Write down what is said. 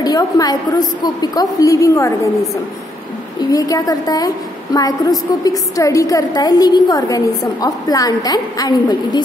Of microscopic of living organism. ये क्या करता है? माइक्रोस्कोपिक स्टडी करता है living organism of plant and animal. It is.